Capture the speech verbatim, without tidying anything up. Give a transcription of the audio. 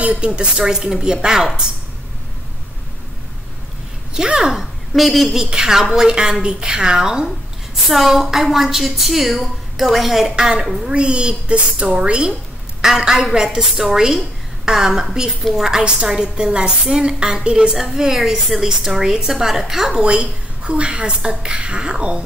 You think the story is gonna be about? Yeah, maybe the cowboy and the cow. So I want you to go ahead and read the story. And I read the story um, before I started the lesson, and it is a very silly story. It's about a cowboy who has a cow.